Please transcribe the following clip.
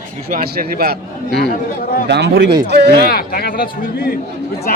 280 বাদ। দাম পড়িবে। টাকা ছাড়া ছুড়বি।